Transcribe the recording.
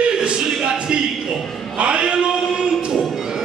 Izwi likaThixo, hayi lomntu.